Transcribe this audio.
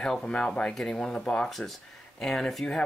Help them out by getting one of the boxes. And if you have